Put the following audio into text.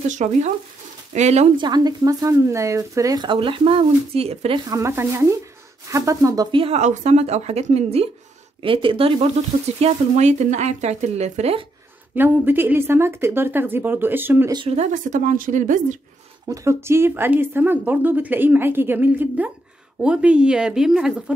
تشربيها. لو انت عندك مثلا فراخ أو لحمه، وانت فراخ عامة يعني حابة تنضفيها، أو سمك أو حاجات من دي، تقدري برضو تحطي فيها في المية النقع بتاعت الفراخ. لو بتقلي سمك تقدري تاخدي برضو قشر من القشر ده، بس طبعا شيلي البذر وتحطيه في قلي السمك، برضو بتلاقيه معاكي جميل جدا وبيمنع الزفاره.